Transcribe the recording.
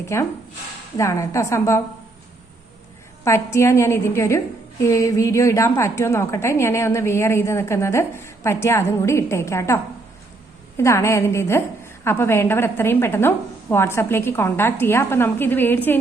ഇതാണ് കേട്ടോ സംഭവം. പറ്റിയാൽ ഞാൻ ഇതിന്റെ ഒരു വീഡിയോ ഇടാൻ പറ്റുമോ നോക്കട്ടെ. ഞാൻ ഒന്ന് വെയർ ചെയ്ത് നിൽക്കുന്നത് പറ്റിയാൽ അതും കൂടി ഇട്ടേക്കാം കേട്ടോ. ഇതാണ് അതിന്റെ ഇത്. അപ്പോൾ വേണ്ടവർ എത്രയും പെട്ടെന്ന് വാട്സാപ്പിലേക്ക് കോൺടാക്ട് ചെയ്യുക. അപ്പോൾ നമുക്കിത് മേടിച്ച്.